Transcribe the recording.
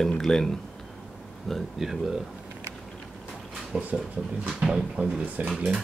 Gland. You have a forceps or something to point to the scent gland.